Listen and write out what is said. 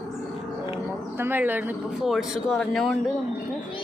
മൊത്തം വെള്ളമായിരുന്നു. ഇപ്പോൾ ഫോഴ്സ് കുറഞ്ഞുകൊണ്ട് നമുക്ക്.